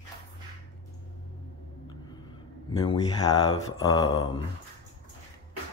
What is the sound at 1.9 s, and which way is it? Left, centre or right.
Speech, centre.